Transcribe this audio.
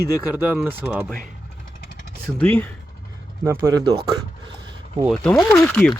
Іде кардан не слабий. Сюди на передок. От. Тому, мужики,